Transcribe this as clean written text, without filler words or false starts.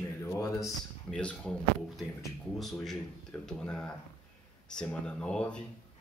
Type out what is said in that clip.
Melhoras, mesmo com pouco tempo de curso. Hoje eu estou na semana 9.